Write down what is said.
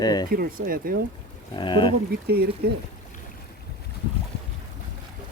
네. 피를 써야 돼요. 예. 그리고 밑에 이렇게.